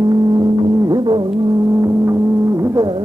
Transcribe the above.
(no speech)